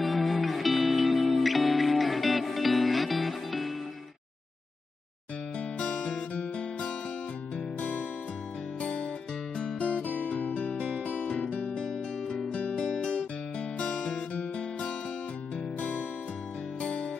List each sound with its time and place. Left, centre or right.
0.0 s music: centre
5.6 s music: centre
8.8 s music: left
11.2 s music: centre
16.8 s music: left